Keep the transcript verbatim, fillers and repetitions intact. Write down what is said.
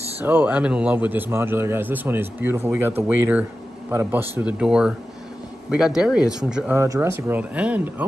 So I'm in love with this modular, guys. This one is beautiful. We got the waiter about to bust through the door. We got Darius from uh, Jurassic World, and oh.